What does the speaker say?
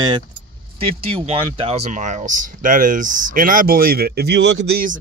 With 51,000 miles. That is, and I believe it. If you look at these,